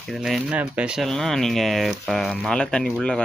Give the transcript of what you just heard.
இதில் என்ன ஸ்பெஷல்னால், நீங்கள் இப்போ மழை தண்ணி உள்ளே.